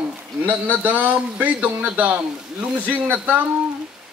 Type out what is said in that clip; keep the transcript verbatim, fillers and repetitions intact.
Na na dam beidong na dam lungzing na tam.